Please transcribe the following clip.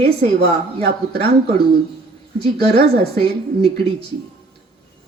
सेवा या पुत्रांकडून जी गरज असेल निकडीची.